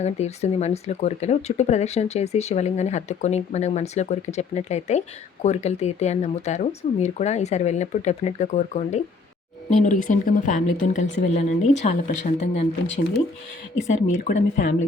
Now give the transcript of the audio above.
తీరుస్తుంది మనసులో కోరికలు. చుట్టూ ప్రదక్షిణ చేసి శివలింగాన్ని హత్తుకొని మన మనసులో కోరిక చెప్పినట్లయితే కోరికలు తీరుతాయి అని నమ్ముతారు. సో మీరు కూడా ఈసారి వెళ్ళినప్పుడు డెఫినెట్గా కోరుకోండి. నేను రీసెంట్గా మా ఫ్యామిలీతో కలిసి వెళ్ళానండి. చాలా ప్రశాంతంగా అనిపించింది. ఈసారి మీరు కూడా మీ ఫ్యామిలీ.